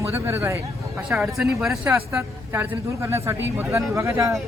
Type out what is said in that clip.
मदत करत आहे. अशा अडचणी बऱ्याचशा असतात. त्या अडचणी दूर करण्यासाठी मतदान विभागाच्या.